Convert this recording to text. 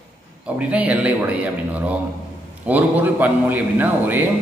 அப்படின்னா எல்லை உடைய அப்படின்னு வரும். ஒரு பொருள் பன்மொழி அப்படின்னா ஒரே